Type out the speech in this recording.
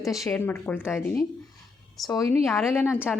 Share ಮಾಡ್ಕೊಳ್ತಾ ಇದ್ದೀನಿ. So ಇನ್ನು ಯಾರೆಲ್ಲ ನನ್ನ ಚಾನಲ್.